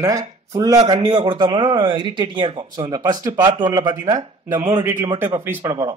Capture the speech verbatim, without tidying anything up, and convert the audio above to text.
ஃபுல்லாக கண்டினியூவாக கொடுத்தோம்னா இரிட்டேட்டிங்காக இருக்கும். ஸோ இந்த ஃபர்ஸ்ட் பார்ட் ஒன்ல பார்த்தீங்கன்னா இந்த மூணு டீட்டெயில் மட்டும் இப்போ ஃபினிஷ் பண்ண போகிறோம்.